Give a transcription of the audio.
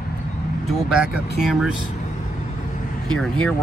Dual backup cameras here and here.